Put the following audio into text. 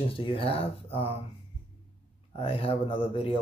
Do you have? I have another video.